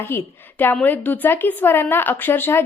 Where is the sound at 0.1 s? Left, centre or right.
Left.